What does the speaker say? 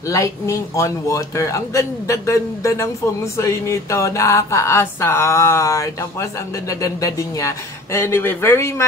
Lightning on water. Ang ganda-ganda ng feng shui nito. Nakakaasar. Tapos, ang ganda-ganda din niya. Anyway, very